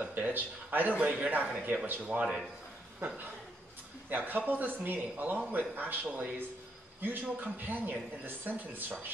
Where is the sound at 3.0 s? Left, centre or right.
Right.